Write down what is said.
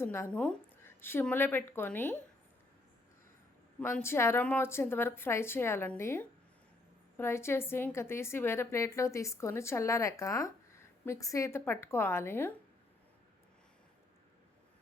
ఉన్నాను. సిమ్లో పెట్టుకొని మంచి అరోమా వచ్చేంత వరకు ఫ్రై చేయాలండి. ఫ్రై చేసి ఇంకా తీసి వేరే ప్లేట్లో తీసుకొని చల్లారాక మిక్సీ అయితే పట్టుకోవాలి.